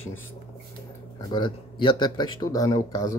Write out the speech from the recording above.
Agora, e até para estudar, né, o caso.